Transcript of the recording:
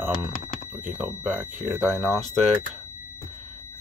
We can go back here, diagnostic.